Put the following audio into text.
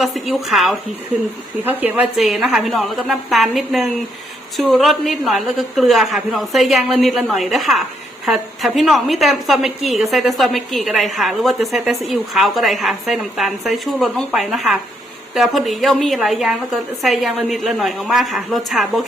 ซีอิ๊วขาวที่ขึ้นที่เขาเขียนว่าเจนะคะ พี่น้องแล้วก็น้ำตาลนิดนึงชูรสนิดหน่อยแล้วก็เกลือค่ะ พี่น้องใส่อย่างละนิดละหน่อยเด้อค่ะ ถ้าพี่น้องมีแต่ซอสแม็กกี้ก็ใส่แต่ซอสแม็กกี้ก็ได้ค่ะ หรือว่าจะใส่แต่ซีอิ๊วขาวก็ได้ค่ะ ใส่น้ำตาลใส่ชูรสลงไปนะคะ แต่พอดีเย่ามีหลายอย่างแล้วก็ใส่อย่างละนิดละหน่อยออกมาค่ะ รสชาติบ่